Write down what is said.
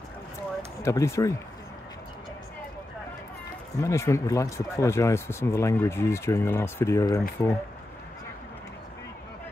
W3. The management would like to apologise for some of the language used during the last video of M4.